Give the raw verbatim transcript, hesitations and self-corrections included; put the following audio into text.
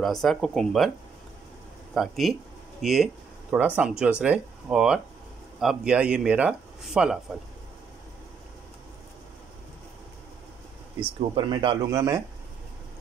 थोड़ा सा कुकुम्बर, ताकि ये थोड़ा समचुअस रहे। और अब गया ये मेरा फलाफल। इसके ऊपर मैं डालूंगा मैं।